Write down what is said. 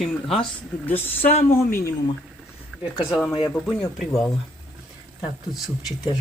Газ до самого мінімуму. Як казала моя бабуня, привала. Так, тут супчик теж.